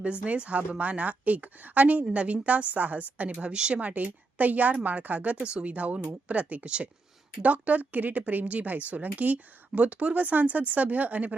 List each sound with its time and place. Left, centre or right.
0.0 s a woman's voice: right
3.4 s a woman's voice: centre